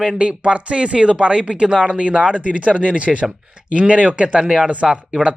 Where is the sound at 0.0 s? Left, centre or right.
Right.